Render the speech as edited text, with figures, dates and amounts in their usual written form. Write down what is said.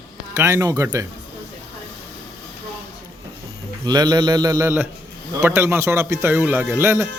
કાંઈ ન ઘટે. લે લે લે લે લે લે, પટેલમાં સોડા પીતા એવું લાગે. લે લે.